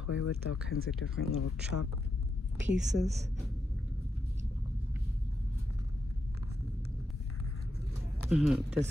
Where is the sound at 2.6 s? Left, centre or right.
Right.